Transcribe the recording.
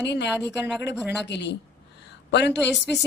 न्यायाधिकरणाकडे भरणा केली. परंतु SP.